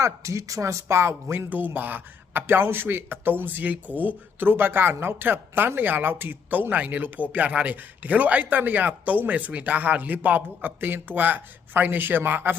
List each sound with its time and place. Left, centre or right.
0.0 s speech: right